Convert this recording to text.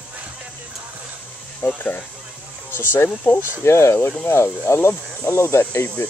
Okay. So Sabrepulse? Yeah, look him up. I love that 8-bit.